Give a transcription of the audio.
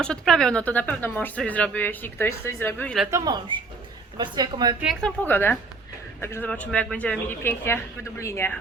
Mąż odprawiał, no to na pewno mąż coś zrobił. Jeśli ktoś coś zrobił źle, to mąż. Zobaczcie, jaką mamy piękną pogodę. Także zobaczymy, jak będziemy mieli pięknie w Dublinie.